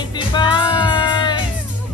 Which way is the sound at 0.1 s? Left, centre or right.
Centre.